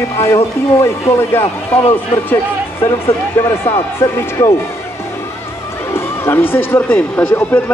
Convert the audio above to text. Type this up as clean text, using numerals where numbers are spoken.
A jeho týmový kolega Pavel Smrček 797. Na místě čtvrtým, takže opět.